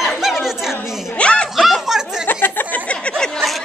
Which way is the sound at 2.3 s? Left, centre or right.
Left.